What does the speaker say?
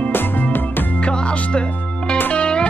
Każde.